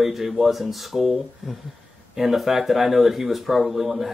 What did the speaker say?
AJ was in school, and the fact that I know that he was probably on the